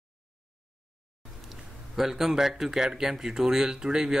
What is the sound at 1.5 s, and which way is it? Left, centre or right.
Speech, centre.